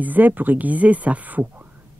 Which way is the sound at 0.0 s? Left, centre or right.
Right.